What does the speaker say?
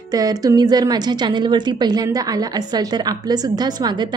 तर तुम्ही जर माझ्या चॅनलवरती पहिल्यांदा आला असाल तर आपलंसुद्धा स्वागत.